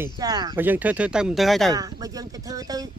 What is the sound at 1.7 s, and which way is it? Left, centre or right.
Speech, centre.